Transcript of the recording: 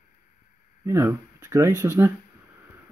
You know, it's great, isn't it?